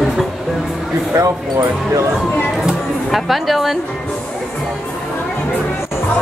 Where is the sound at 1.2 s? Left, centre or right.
Right.